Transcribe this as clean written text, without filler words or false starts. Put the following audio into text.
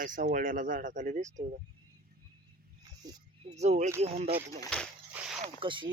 सावळ्याला झाडाखाली दिसतोय का? जवळ घेऊन जातो कशी.